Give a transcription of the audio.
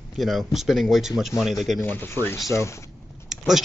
You know, spending way too much money, they gave me one for free. So let's